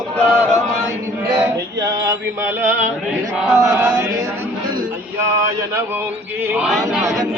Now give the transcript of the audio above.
ஓங்காரமாய் நின்ற ஐயா விமலா இடைப்பாக வேதங்கள் ஐயா என ஓங்கி.